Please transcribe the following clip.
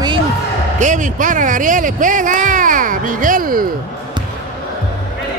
Kevin para Dariel, le pega. Miguel.